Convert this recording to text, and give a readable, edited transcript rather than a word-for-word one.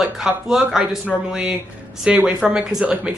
Like cup look, I just normally stay away from it because it like makes